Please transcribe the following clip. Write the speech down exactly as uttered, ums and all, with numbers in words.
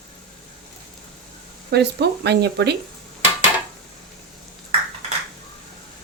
ഒരു സ്പൂൺ മഞ്ഞൾപ്പൊടി.